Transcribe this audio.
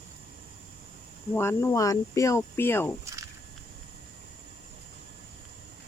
หวานหวานเปรี้ยวเปรี้ยว